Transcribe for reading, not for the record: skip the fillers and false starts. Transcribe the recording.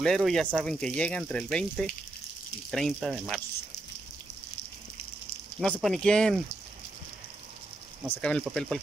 Y ya saben que llega entre el 20 y 30 de marzo. No se paniquen. No se acaben el papel para el